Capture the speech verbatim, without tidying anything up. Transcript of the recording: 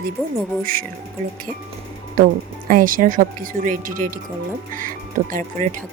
দিব নববর্ষের উপলক্ষে। তো এসে সব কিছু রেডি রেডি করলাম। তো তারপরে ঠাকুর।